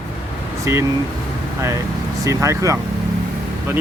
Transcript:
ซีลท้ายเครื่อง ตัวนี้